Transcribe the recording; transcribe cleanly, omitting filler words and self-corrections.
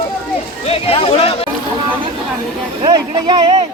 इकडे या.